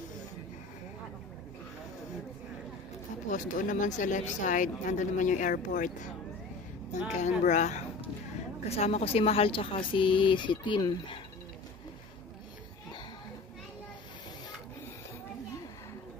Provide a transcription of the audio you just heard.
Tapos doon naman sa left side, nandun naman yung airport ng Canberra. Kasama ko si Mahal tsaka si Tim.